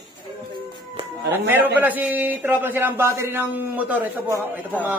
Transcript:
At meron pala si tropa silang battery ng motor. Ito po mga